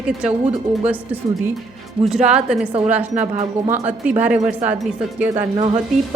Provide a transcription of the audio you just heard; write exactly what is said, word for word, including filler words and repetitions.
કે ચૌદ ઓગસ્ટ સુધી ગુજરાત અને સૌરાષ્ટ્રના ભાગોમાં અતિભારે વરસાદની શક્યતા ન હતી.